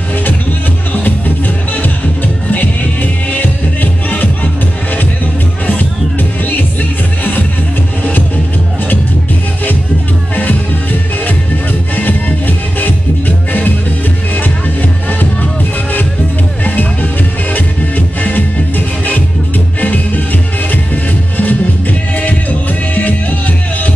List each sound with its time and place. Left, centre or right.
1.0 s music: left
10.3 s music: left
16.6 s music: left
20.7 s music: left